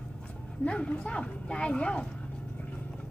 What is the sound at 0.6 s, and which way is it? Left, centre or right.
A woman's voice, left.